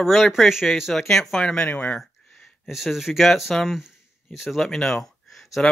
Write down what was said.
I really appreciate it. He said, I can't find them anywhere. He says, if you got some, he said, let me know. I said, I